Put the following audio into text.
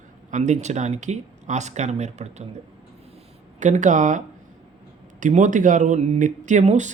అందించడానికి ఆస్కారం ఏర్పడుతుంది. కనుక తిమోతి గారు నిత్యము.